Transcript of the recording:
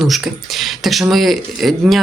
Так що ми дня.